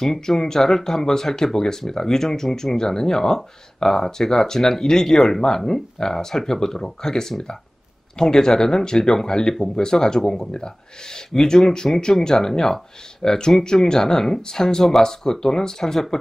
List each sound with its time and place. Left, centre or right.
0.0 s speech: centre